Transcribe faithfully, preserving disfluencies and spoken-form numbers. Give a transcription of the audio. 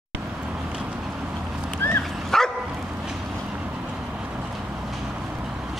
(no speech)